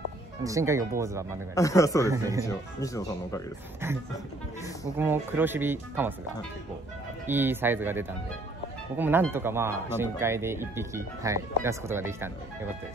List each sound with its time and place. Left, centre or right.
0.4 s speech: centre
1.5 s speech: centre
4.9 s speech: centre
7.2 s speech: centre